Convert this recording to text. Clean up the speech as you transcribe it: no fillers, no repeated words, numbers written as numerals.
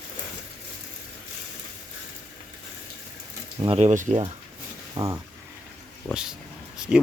Ngeri, bosku, ya. Bos.